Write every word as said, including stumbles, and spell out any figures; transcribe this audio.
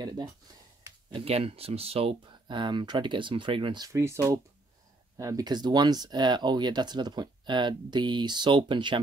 Get it there. Again, some soap. Um, try to get some fragrance-free soap, uh, because the ones, uh, oh yeah, that's another point. Uh, the soap and shampoo.